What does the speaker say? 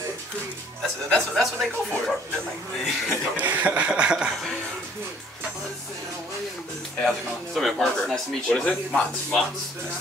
That's what they go for. Hey, how's it going? What's up, man? Parker. Nice to meet you. What is it? Motts. Motts.